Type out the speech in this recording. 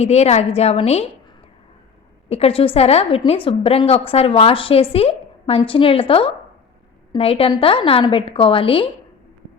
ఇదే రాగి జావని. ఇక్కడ చూసారా, వీటిని శుభ్రంగా ఒకసారి వాష్ చేసి మంచినీళ్ళతో నైట్ అంతా నానబెట్టుకోవాలి.